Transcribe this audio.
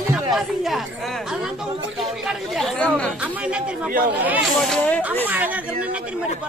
போறீங்க. அதனால தான் உன் மூஞ்சி இப்படி கிடக்குது. அம்மா என்ன தெரியுமா போடுறாங்க? அம்மா அழகா இருக்கிறேன்னு என்ன தெரியுமா?